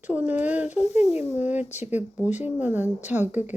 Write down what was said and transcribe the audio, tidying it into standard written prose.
저는 선생님을 집에 모실 만한 자격이